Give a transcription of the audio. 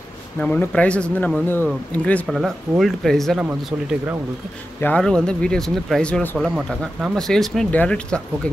நம்ம வந்து ப்ரைஸஸ் வந்து நம்ம வந்து இன்க்ரீஸ் பண்ணலை, ஓல்டு ப்ரைஸ் தான் நம்ம வந்து சொல்லிட்டு இருக்கிறோம். உங்களுக்கு யாரும் வந்து வீடியோஸ் வந்து ப்ரைஸோட சொல்ல மாட்டாங்க. நம்ம சேல்ஸ் பண்ணி டேரக்ட் தான், ஓகேங்களா.